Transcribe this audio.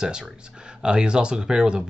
Accessories. He is also compared with a